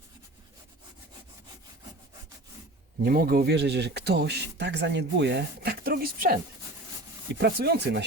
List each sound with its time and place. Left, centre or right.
3.0 s speech: right